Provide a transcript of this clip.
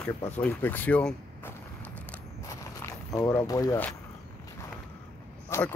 Que pasó inspección. Ahora voy a